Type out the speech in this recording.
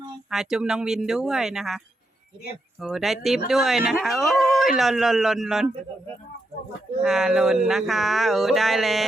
จุ๊บน้องวินด้วยนะคะ โอ้ได้ติ๊บด้วยนะคะ โอ้ยหล่นหล่นหล่นหล่น หล่นนะคะ โอ้ได้แล้ว